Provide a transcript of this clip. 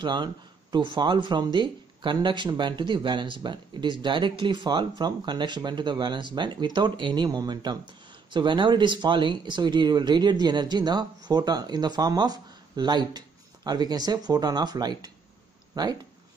To fall from the conduction band to the valence band. It is directly fall from conduction band to the valence band without any momentum. So whenever it is falling, so it will radiate the energy in the photon, in the form of light, or we can say photon of light, right?